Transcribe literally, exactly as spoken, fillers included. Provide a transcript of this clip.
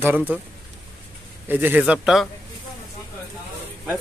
ধরেন তো, এই যে হেজাবটা।